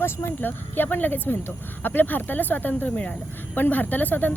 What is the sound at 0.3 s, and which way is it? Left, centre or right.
Speech, left.